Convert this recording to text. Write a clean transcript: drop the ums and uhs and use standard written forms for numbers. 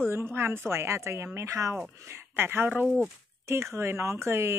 ฟื้นความสวยอาจจะยังไม่เท่า แต่ถ้ารูปที่เคยน้องเคย